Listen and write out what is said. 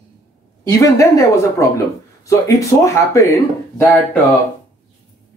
Even then there was a problem. So it so happened that